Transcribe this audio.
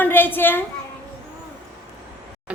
રહે છે?